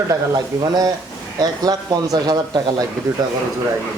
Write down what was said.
টাকা লাগবে, মানে 1,50,000 টাকা লাগবে দুটা গরু জোড়ায় নিলে।